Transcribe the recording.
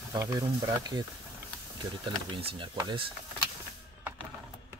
Va a haber un bracket que ahorita les voy a enseñar cuál es.